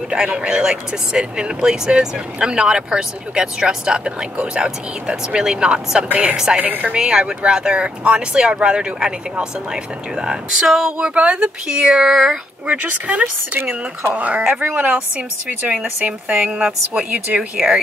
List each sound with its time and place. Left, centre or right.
0.3 s speech: right
6.6 s speech: right
7.0 s a woman's voice: centre
12.6 s a woman's voice: right
15.1 s a woman's voice: right